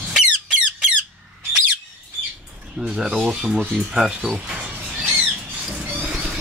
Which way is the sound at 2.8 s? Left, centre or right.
Centre.